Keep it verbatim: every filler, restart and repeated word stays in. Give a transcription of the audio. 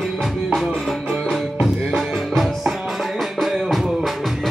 दिगंबर खेले मसाने में होरी।